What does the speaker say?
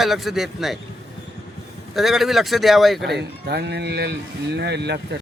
लक्ष देत नाही, त्याच्याकडे बी लक्ष द्यावा इकडे. लक्ष.